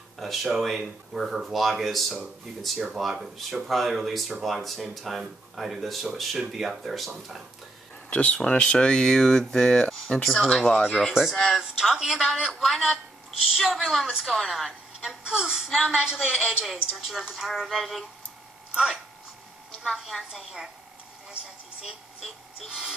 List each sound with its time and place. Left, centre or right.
0.2 s speech: centre
8.1 s speech: left; by 11.6 s centre
11.6 s a woman's voice: centre
15.0 s a woman's voice: centre
20.0 s a woman's voice: centre
21.3 s a sound: centre
22.2 s a woman's voice: centre